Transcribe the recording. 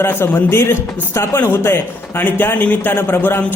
मंदिर स्थापन होत आहे आणि त्या निमित्तानं प्रभुराम.